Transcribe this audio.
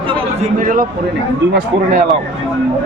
2 মাস পরে নেই। 2 মাস পরে নেই এলাও।